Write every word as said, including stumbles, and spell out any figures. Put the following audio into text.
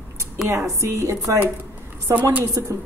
Yeah, see, it's like someone needs to com-